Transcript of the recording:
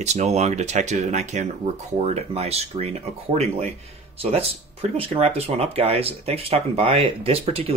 It's no longer detected and I can record my screen accordingly. So that's pretty much going to wrap this one up, guys. Thanks for stopping by. This particular